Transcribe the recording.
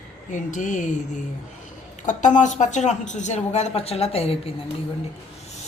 ఏంటి ఇది కొత్త మాంస పచ్చడి ఉంటుంది చూసారు, ఉగాది పచ్చడిలా తయారైపోయిందండి. ఇదిగోండి.